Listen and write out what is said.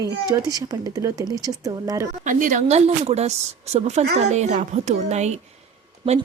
జ్యోతిష పండితులు తెలియజేస్తూ ఉన్నారు. అన్ని రంగాల్లోనూ కూడా శుభ ఫలితాలే రాబోతూ ఉన్నాయి. మంచి.